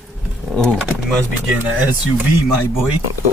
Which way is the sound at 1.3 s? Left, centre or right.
Right.